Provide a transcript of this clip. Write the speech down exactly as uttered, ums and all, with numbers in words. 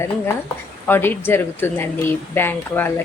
గా ఆడిట్ జరుగుతుందండి బ్యాంక్ వాళ్ళ.